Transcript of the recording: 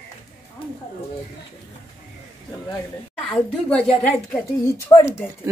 आ 2 बजे राति के तऽ ई छोड़ि देतै।